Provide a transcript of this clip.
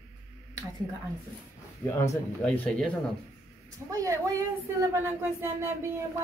I think I answered. You answered? You said yes or not? Why you still have a question that being?